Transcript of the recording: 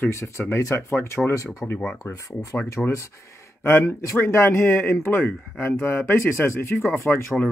Exclusive to Matek flight controllers. It'll probably work with all flight controllers. It's written down here in blue, and basically it says if you've got a flight controller